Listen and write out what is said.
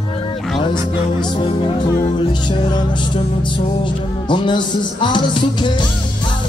Eisblaues Swimmingpool, ich höre deine Stimme zu. Und es ist alles okay.